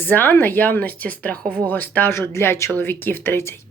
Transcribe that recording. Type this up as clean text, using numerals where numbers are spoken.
За наявності страхового стажу для чоловіків 30.